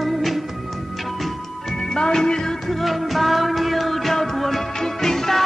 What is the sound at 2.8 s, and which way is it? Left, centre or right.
Music, centre.